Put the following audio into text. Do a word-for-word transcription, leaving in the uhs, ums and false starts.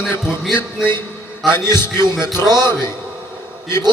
Непомітний, а ніс півметровий. І